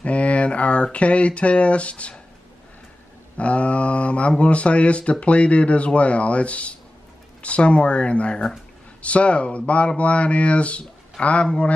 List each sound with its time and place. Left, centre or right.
0.0 s speech: left
3.3 s speech: left